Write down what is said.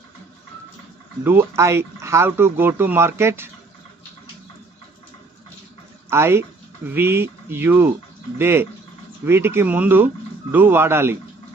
Do I have to go to market? I, we, you, they వీటికి ముందు do వాడాలి.